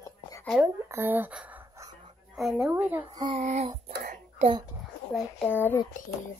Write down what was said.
I know I don't have the other table.